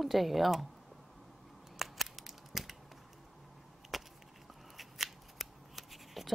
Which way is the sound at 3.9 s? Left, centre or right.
Centre.